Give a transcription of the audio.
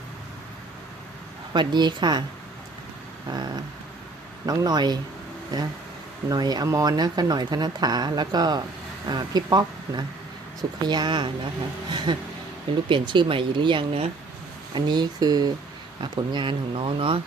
สวัสดีค่ะ น้องหน่อยนะหน่อยอมรนะก็หน่อยธนถาแล้วก็ พี่ป๊อกนะ สุขยานะคะ ไม่รู้เปลี่ยนชื่อใหม่อีกหรือยังนะ อันนี้คือผลงานของน้องเนาะ